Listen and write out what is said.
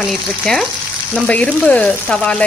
பண்ணிகிட்ருக்கேன். நம்ம இரும்பு தவால.